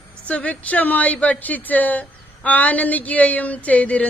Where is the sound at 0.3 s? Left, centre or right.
Left.